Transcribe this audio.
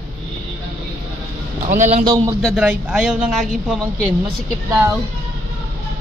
Ako na lang daw magdadrive. Ayaw ng aking pamangkin. Masikip daw.